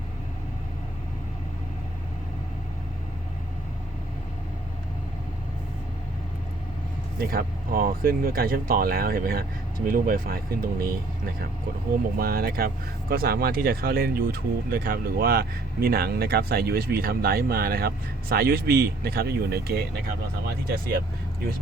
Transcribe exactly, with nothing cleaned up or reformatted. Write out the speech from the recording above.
นี่ครับพอขึ้นด้วยการเชื่อมต่อแล้วเห็นไหมฮะจะมีรูป Wi-Fi ขึ้นตรงนี้นะครับ กด Home ออกมานะครับ ก็สามารถที่จะเข้าเล่น YouTube นะครับ หรือว่ามีหนังนะครับใส่ ยู เอส บี thumb drive มานะครับ สาย ยู เอส บี นะครับจะอยู่ในเก๊ะนะครับ เราสามารถที่จะเสียบ ยู เอส